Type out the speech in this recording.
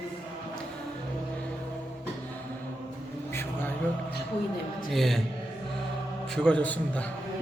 View가 이거 다 보이네요. 예, view가 좋습니다.